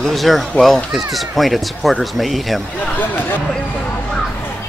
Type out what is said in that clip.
Loser? Well, his disappointed supporters may eat him.